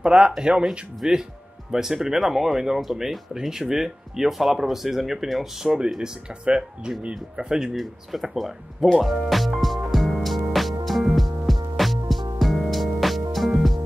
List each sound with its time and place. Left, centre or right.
0.0 s speech: right
0.7 s speech: centre
7.0 s speech: right
7.4 s speech: centre
7.7 s speech: centre
9.9 s music: centre